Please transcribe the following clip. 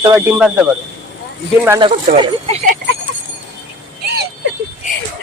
পারো, ডিম ভাজতে পারো, ডিম রান্না করতে পারো।